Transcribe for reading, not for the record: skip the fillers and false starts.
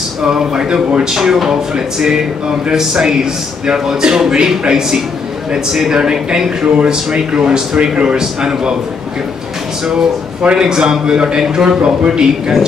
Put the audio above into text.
By the virtue of, let's say, their size, they are also very pricey. Let's say they're like 10 crores, 20 crores, 30 crores and above. Okay. So for an example, a 10 crore property can